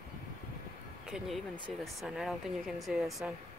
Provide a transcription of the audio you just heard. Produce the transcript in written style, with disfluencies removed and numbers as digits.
Can you even see the sun? I don't think you can see the sun.